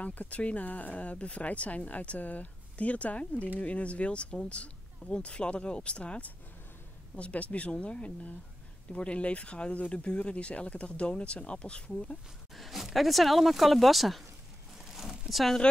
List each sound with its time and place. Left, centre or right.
0.0 s speech: left
12.5 s speech: centre
14.9 s a sound: centre